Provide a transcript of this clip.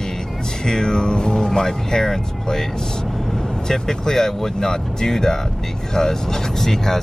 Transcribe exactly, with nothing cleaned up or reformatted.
To my parents' place. Typically, I would not do that because Lexi has